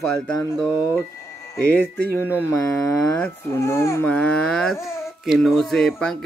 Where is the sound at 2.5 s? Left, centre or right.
Left.